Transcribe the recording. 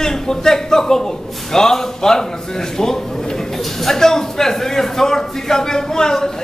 Quanto é que toca o bolo? Cala-te, parvo, não sejas tonto. Então, se tivesse a minha sorte, ficava eu com elas.